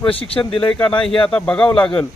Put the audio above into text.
प्रशिक्षण दिलंय का नाही हे आता बघावं लागेल.